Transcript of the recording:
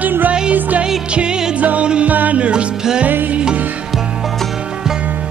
And raised 8 kids on a miner's pay.